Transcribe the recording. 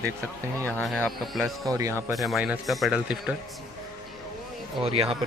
देख सकते हैं यहाँ है आपका प्लस का और यहाँ पर है माइनस का पेडल शिफ्टर। और यहाँ पर।